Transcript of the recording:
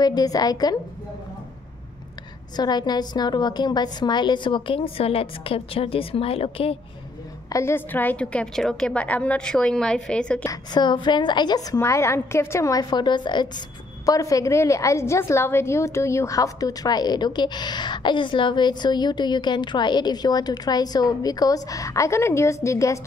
This icon. So right now it's not working, but smile is working. So let's capture this smile. Okay, I'll just try to capture. Okay, but I'm not showing my face. Okay, so friends, I just smile and capture my photos. It's perfect, really. I just love it. You too, you have to try it. Okay, I just love it. So you too, you can try it if you want to try. So because I cannot use the gesture.